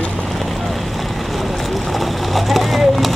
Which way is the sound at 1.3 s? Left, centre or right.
Centre.